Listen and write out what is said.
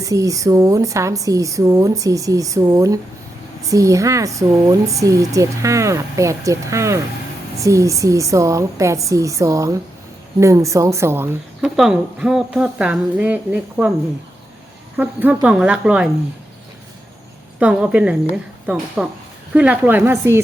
140 340 440 450 475 875 442 842 122 เฮาตามในความนี่ เฮาต้องหลักร้อยนี่ ต้องเอาเป็นอันนี้ต้องคือหลักร้อยมาสี่